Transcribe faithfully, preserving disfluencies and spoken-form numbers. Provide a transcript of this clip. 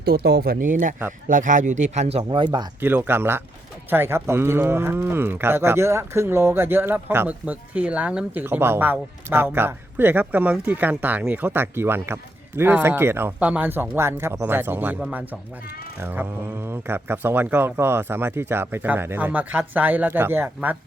ตัวโตฝันนี้เนี่ย ครับ ราคาอยู่ที่พันสองร้อยบาท กิโลกรัมละ ใช่ครับต่อกิโลฮะ อืมครับ แต่ก็เยอะฮะครึ่งโลก็เยอะแล้วเพราะ ครับ หมึกหมึกที่ล้างน้ำจืด เขาเบา นี่มันเบาเบามาก ผู้ใหญ่ครับกรรมวิธีการตากนี่เขาตากกี่วันครับ หรือสังเกตเอา ประมาณ สอง วันครับ อ๋อประมาณ แดด สองวัน ดีๆประมาณ สอง วัน อ๋อ ครับผม ครับครับสองวันก็ก็สามารถที่จะไป ครับ จำหน่ายได้เลย เอามาคัดไซส์แล้วก็ ครับ แยกมัด